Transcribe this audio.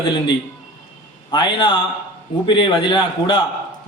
వదిలింది. ఆయన ఊపిరి వదిలినా కూడా.